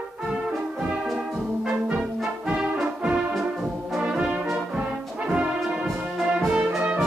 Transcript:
(no speech)